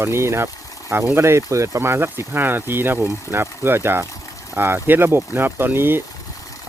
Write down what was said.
อนนี้นะครับผมก็ได้เปิดประมาณสัก 15 นาทีนะครับผมนะครับเพื่อจะ test ระบบนะครับ ตอนนี้